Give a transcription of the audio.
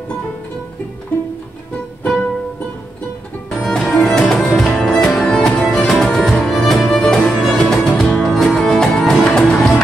(no speech)